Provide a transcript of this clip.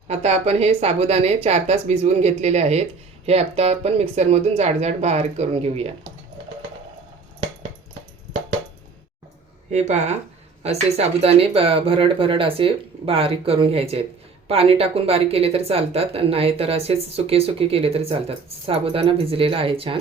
आता आपण हे साबुदाणे 4 तास भिजवून घेतलेले आहेत. हे आता आपण मिक्सरमधून जाड जाड बारीक करून घेऊया. हे पहा, असे साबुदाणे भरड भरड असे बारीक करून घ्यायचे आहेत. पाणी टाकून बारीक केले तर चालतात, नाही तर असेच सुके सुके केले तर चालतात. साबुदाणा भिजलेला आहे छान.